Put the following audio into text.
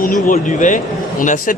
On ouvre le duvet, on a 7